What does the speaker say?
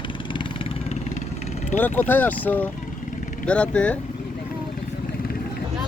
তোমরা কোথায় আসছো বেড়াতে?